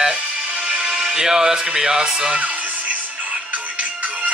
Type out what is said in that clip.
Yo, that's gonna be awesome. This is not going to go.